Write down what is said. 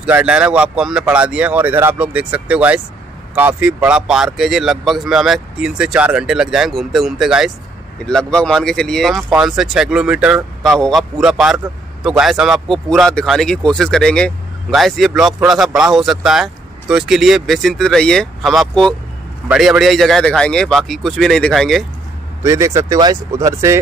Guideline है वो आपको हमने पढ़ा दी है। और इधर आप लोग देख सकते हो गाइस काफ़ी बड़ा पार्क है जी, लगभग इसमें हमें 3 से 4 घंटे लग जाएंगे घूमते घूमते गाइस। लगभग मान के चलिए हम 5 से 6 किलोमीटर का होगा पूरा पार्क। तो गाइस हम आपको पूरा दिखाने की कोशिश करेंगे। गाइस ये ब्लॉग थोड़ा सा बड़ा हो सकता है तो इसके लिए बेचिंतित रहिए, हम आपको बढ़िया बढ़िया जगह दिखाएंगे, बाकी कुछ भी नहीं दिखाएंगे। तो ये देख सकते हो गाइस उधर से।